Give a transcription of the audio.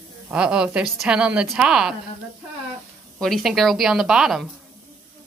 Uh-oh, if there's 10 on the top. 10 on the top. What do you think there will be on the bottom?